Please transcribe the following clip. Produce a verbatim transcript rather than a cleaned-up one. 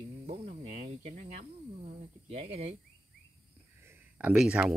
Bốn năm ngày cho nó ngấm chút rễ cái đi. Anh biết sao.